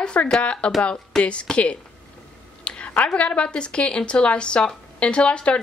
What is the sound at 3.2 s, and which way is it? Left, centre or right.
Speech, left.